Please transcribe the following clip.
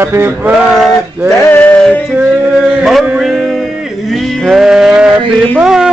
Happy birthday to Marie. Happy birthday.